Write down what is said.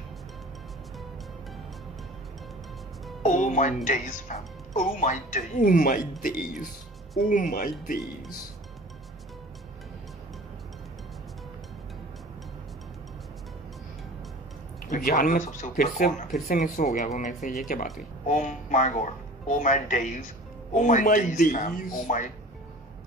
Oh my days, fam. Oh my days. Oh my days. Oh my days. यार मैं फिर से miss हो गया वो मेरे से, ये क्या बात हुई? Oh my god. Oh my days. Oh my days, fam. Oh my.